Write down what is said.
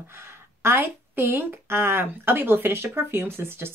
I think I'll be able to finish the perfume since it's just